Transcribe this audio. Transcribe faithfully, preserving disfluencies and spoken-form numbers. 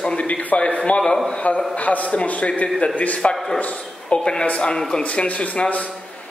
On the Big Five model ha- has demonstrated that these factors, openness and conscientiousness,